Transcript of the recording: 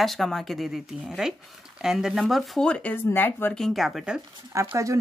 कमा के दे देती हैं, right. And the number 4 is net working capital. आपका जो